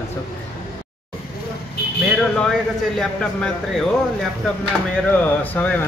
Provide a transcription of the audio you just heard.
मेरो लगेको चाहिँ ल्यापटप मात्रै हो। ल्यापटपमा मेरो सबैभन्दा।